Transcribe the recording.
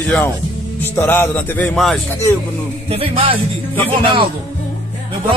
Região, estourado na TV Imagem. Cadê o Bruno? TV Imagem de Rivonaldo. Meu brother.